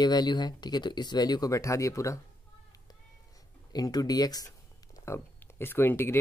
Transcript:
ये वैल्यू है, ठीक है, तो इस वैल्यू को बैठा दिए पूरा into D x. अब इसको इंटीग्रेट।